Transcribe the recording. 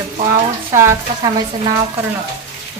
पाऊस सारखं थांबायचं नाव करणं.